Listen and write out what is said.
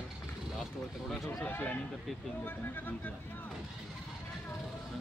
Last over तक थोड़ा सा प्लानिंग करके खेल लेते हैं, जीत जाते हैं।